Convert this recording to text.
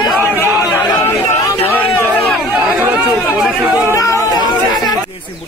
పోలీసులు.